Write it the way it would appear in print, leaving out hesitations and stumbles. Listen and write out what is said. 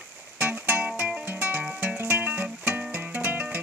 (no speech)